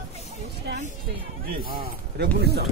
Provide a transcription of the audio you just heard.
जी। हाँ, रेबुन।